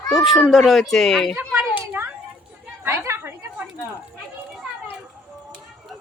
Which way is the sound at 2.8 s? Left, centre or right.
Right.